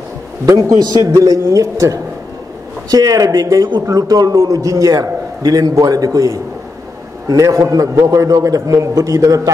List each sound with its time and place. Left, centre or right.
0.5 s a man's voice: right